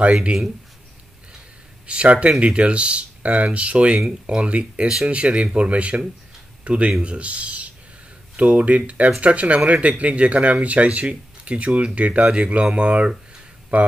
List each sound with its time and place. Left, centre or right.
0.0 s speech: right
1.9 s speech: right